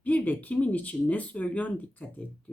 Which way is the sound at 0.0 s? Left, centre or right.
Left.